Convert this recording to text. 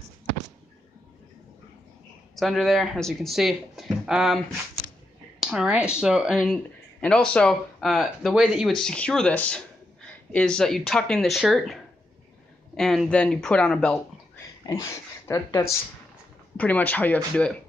It's under there, as you can see. Alright, so, and also, the way that you would secure this is that you tuck in the shirt and then you put on a belt. And that's pretty much how you have to do it.